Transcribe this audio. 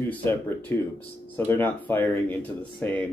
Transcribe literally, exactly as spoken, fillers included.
Two separate tubes, so they're not firing into the same.